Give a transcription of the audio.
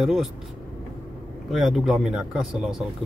Rost. Îi aduc la mine acasă, la salcâm.